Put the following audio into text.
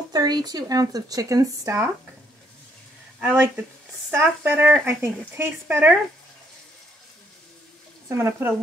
32 ounce of chicken stock. I like the stock better. I think it tastes better. So I'm going to put a